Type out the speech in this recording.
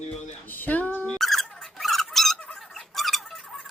슈.